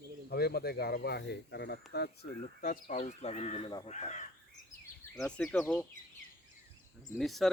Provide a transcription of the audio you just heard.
हवेमध्ये गारवा आहे, कारण आत्ताच नुकताच पाऊस लागून गेलेला होता. रसिक हो, निसर्ग.